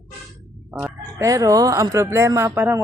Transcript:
Pero ang problema, parang